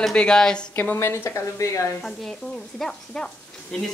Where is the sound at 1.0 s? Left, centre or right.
Left.